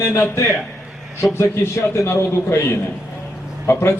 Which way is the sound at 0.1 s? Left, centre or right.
Left.